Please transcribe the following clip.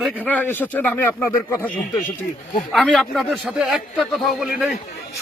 এখানে এসেছেন, আমি আপনাদের কথা শুনতে এসেছি। আমি আপনাদের সাথে একটা কথাও বলি নাই।